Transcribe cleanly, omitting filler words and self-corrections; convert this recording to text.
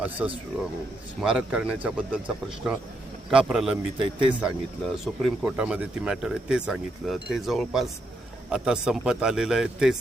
असं स्मारक करण्याच्या बद्दलचा प्रश्न का प्रलंबित आहे ते सांगितलं. सुप्रीम कोर्टामध्ये ती मॅटर आहे ते सांगितलं. ते जवळपास आता संपत आलेलं आहे ते.